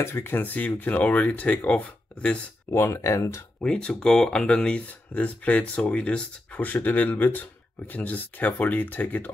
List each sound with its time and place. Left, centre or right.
0.0 s speech: left
2.7 s speech: left
3.6 s speech: centre